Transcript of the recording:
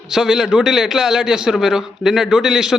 So వీళ్ళ డ్యూటీలు ఎట్లా అలర్ట్ చేస్తారు మీరు? నిన్న డ్యూటీ లిస్ట్.